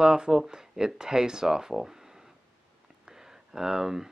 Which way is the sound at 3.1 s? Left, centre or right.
Centre.